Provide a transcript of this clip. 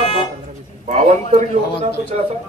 भावांतर योजना कुछ ऐसा।